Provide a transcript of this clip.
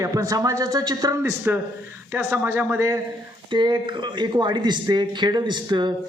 पण समाजाचं चित्रण दिसतं. त्या समाजामध्ये ते एक एक वाडी दिसते, खेडं दिसतं.